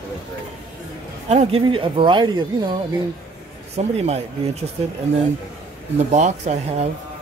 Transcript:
I don't give you a variety of, you know, I mean, somebody might be interested. And then in the box I have